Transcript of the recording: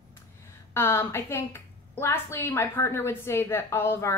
I think lastly, my partner would say that all of our